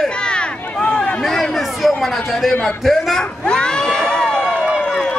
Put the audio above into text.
Mimi sio mwanachadema tena.